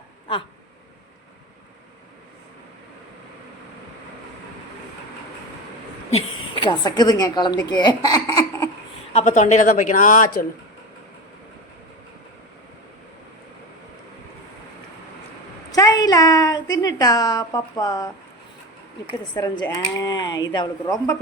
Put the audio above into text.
ஆ கசக்குதுங்க குழந்தைக்கு. அப்போ தொண்டையில் தான் வைக்கணும். ஆ சொல்லு. சைலா தின்னுட்டா பாப்பா. இப்போ இது சிரஞ்சு. இது அவளுக்கு ரொம்ப.